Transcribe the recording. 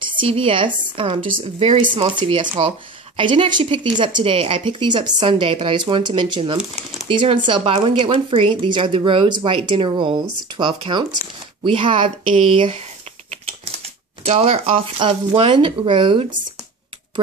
To CVS, just a very small CVS haul. I didn't actually pick these up today. I picked these up Sunday, but I just wanted to mention them. These are on sale, buy one, get one free. These are the Rhodes White Dinner Rolls, 12 count. We have a dollar off of one Rhodes.